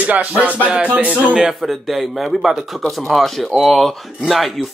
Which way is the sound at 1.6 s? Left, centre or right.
Centre.